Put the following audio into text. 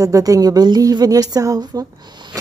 A good thing you believe in yourself.